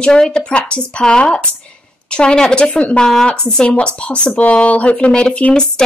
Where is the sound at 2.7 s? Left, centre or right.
Left.